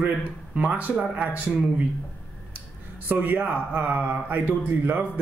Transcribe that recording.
Martial art action movie. So yeah, I totally love